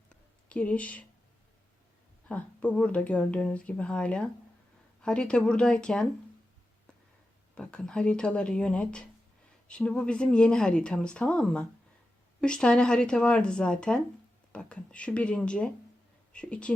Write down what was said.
Giriş. Bu burada gördüğünüz gibi hala. Harita buradayken bakın haritaları yönet. Şimdi bu bizim yeni haritamız, tamam mı? 3 tane harita vardı zaten. Bakın şu birinci, şu ikinci.